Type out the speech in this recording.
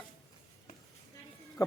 का?